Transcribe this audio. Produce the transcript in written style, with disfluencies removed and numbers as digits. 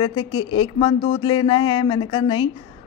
थे कि 1 मन दूध लेना है, मैंने कहा नहीं।